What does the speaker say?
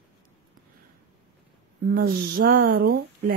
نجار.